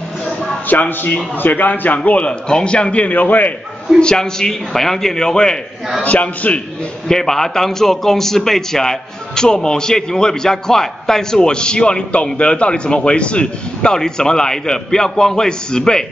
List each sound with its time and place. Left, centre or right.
0.7 s a man's voice: left
2.0 s a man's voice: left
4.0 s a man's voice: centre
6.0 s a man's voice: left
7.1 s a man's voice: centre